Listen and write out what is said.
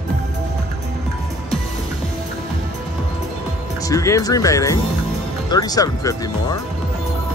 Two games remaining, 37.50 more.